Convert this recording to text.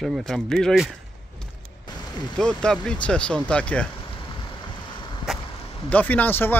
Idziemy tam bliżej. I tu tablice są takie. Dofinansowanie.